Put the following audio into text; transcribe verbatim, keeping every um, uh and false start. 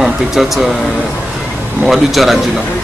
Peut-être euh, Mamadou Diarra.